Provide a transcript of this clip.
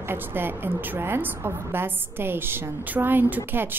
At the entrance of bus station, trying to catch.